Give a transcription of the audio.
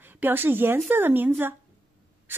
表示颜色的名字。